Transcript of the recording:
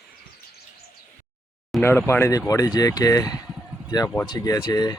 નળ પાણીની ઘોડી જે કે ત્યાં પહોંચી ગયા છે.